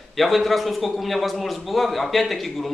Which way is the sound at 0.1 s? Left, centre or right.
Centre.